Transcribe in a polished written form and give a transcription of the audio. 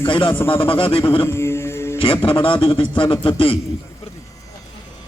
കൈലാസനാഥ മഹാദേവപുരം ക്ഷേത്രമഠാധിപതി സ്ഥാനത്തെത്തി.